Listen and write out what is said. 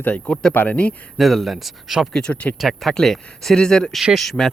তাই করতে পারেনি নেদারল্যান্ডস। সবকিছু ঠিকঠাক থাকলে সিরিজের শেষ ম্যাচ।